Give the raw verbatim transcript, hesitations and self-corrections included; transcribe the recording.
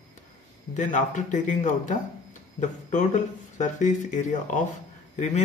Then after taking out the, the total surface area of remaining.